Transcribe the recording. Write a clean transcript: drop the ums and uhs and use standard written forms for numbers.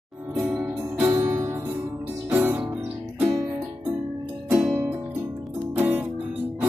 (no speech)